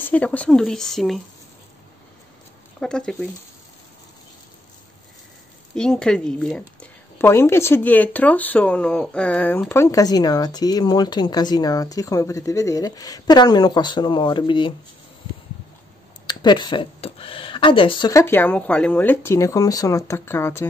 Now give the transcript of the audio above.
Sera, qua sono durissimi, guardate qui, incredibile. Poi invece dietro sono un po' incasinati, molto incasinati come potete vedere, però almeno qua sono morbidi. Perfetto. Adesso capiamo qua le mollettine come sono attaccate.